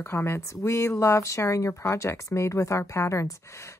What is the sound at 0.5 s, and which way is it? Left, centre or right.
Speech, left.